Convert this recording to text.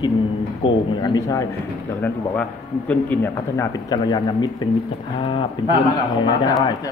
กินโกงอย่างนั้นไม่ใช่ดังนั้นถึงบอกว่าเพื่อนกินเนี่ยพัฒนาเป็นกัลยาณมิตรเป็นมิตรภาพเป็นเพื่อนแท้ได้